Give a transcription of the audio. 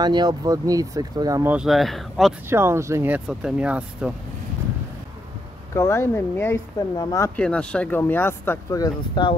Obwodnicy, która może odciąży nieco to miasto. Kolejnym miejscem na mapie naszego miasta, które zostało